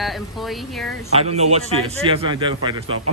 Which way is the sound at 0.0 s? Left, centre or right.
Centre.